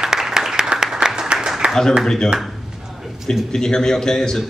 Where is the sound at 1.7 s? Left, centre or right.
Centre.